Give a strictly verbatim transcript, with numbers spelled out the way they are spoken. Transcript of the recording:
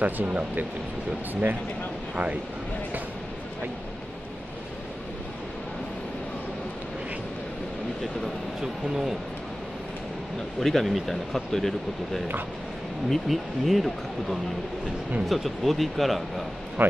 形になっているという状況ですね。はい。はい。見ていただくと、一応この折り紙みたいなカット入れることで、みみ見える角度によって、実はちょっとボディカラーが。